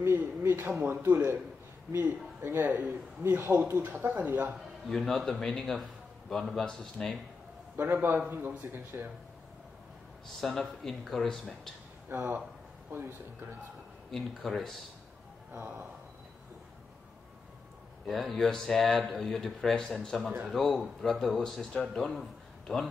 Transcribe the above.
Mi thlamuantu leh mi enge mi hotu tha tak a ni a. You know the meaning of Barnabas' name? Barnaba hming awmzia kan hria. Son of encouragement. What do you say encouragement? Encourage. Yeah, you're sad or you're depressed, and someone says, "Oh, brother, oh, sister, don't